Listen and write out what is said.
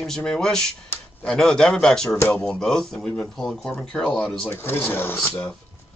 You may wish. I know the Diamondbacks are available in both, and we've been pulling Corbin Carroll autos like crazy out of this stuff.